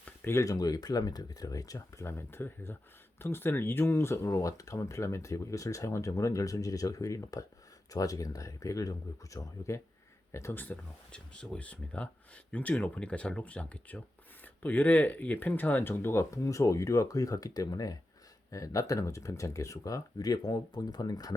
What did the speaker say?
백열전구 여기 필라멘트 이렇게 들어가 있죠. 필라멘트. 그래서 텅스텐을 이중선으로 감은 필라멘트이고 이것을 사용한 전구는 열 손실이 적어 효율이 좋아지게 된다. 백열전구의 구조. 이게 텅스텐으로 지금 쓰고 있습니다. 융점이 높으니까 잘 녹지 않겠죠. 또 열에 이게 팽창하는 정도가 붕소, 유리와 거의 같기 때문에 낮다는 거죠. 팽창 계수가. 유리에 봉입하는